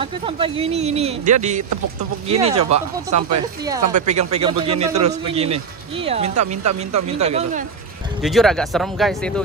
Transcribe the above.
Aku sampai gini ini. Dia ditepuk-tepuk gini coba, tepuk-tepuk terus, ya. Sampai pegang-pegang begini terus begini. Iya. Minta, minta, minta, minta gitu. Banget. Jujur agak serem guys itu.